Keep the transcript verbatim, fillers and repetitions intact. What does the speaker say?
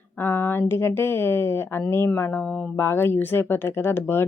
ఎందుకంటే అన్నీ మనం బాగా యూస్ అయిపోతాయి కదా, అది బర్డ్.